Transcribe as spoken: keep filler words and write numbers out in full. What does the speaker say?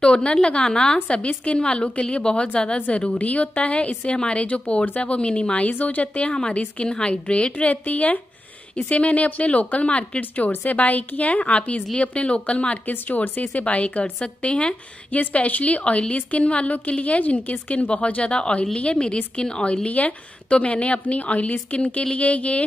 Toner लगाना सभी skin वालों के लिए बहुत ज़्यादा ज़रूरी होता है। इससे हमारे जो पोर्स है वो मिनिमाइज हो जाते हैं, हमारी स्किन हाइड्रेट रहती है। इसे मैंने अपने local market store से बाय किया है। आप इजीली अपने local market store से इसे बाय कर सकते हैं। ये specially oily skin वालों के लिए है, जिनकी स्किन बहुत ज़्यादा ऑयली है। मेरी स्किन ऑयली है तो मैंने अपनी ऑयली स्किन के लिए ये।